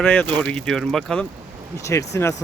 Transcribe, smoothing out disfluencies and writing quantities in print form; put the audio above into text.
Oraya doğru gidiyorum. Bakalım içerisi nasıl.